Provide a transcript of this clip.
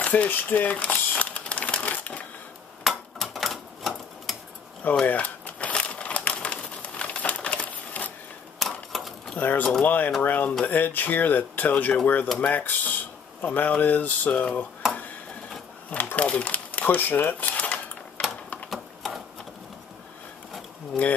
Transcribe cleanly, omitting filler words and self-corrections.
Fishstix. Oh yeah. There's a line around the edge here that tells you where the max amount is, so I'm probably pushing it. Yeah,